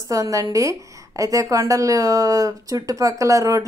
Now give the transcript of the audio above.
వస్తుందండి. అయితే కొండలు చుట్టుపక్కల రోడ్లు.